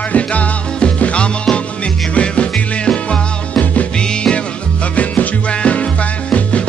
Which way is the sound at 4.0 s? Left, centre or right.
Left.